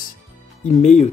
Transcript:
e meio.